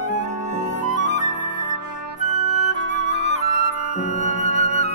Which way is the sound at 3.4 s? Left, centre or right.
Centre.